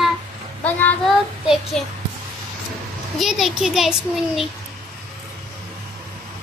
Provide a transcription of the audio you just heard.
बना दो। देखिए, ये देखिए गाइस मुन्नी।